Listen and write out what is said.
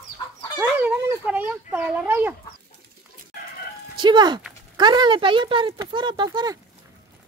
Órale, vámonos para allá, para la raya. Chiva, cárgale para allá, para afuera, para afuera.